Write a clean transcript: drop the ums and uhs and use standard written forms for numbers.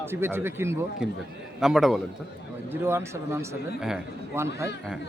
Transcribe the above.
চিপে চিপে কিনবো। কিনবেন। নাম্বারটা বলেন তো। 01717 15।